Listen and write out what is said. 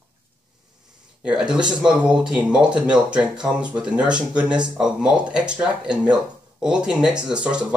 Here, a delicious mug of Ovalteene malted milk drink comes with the nourishing goodness of malt extract and milk. Ovalteene Mix is a source of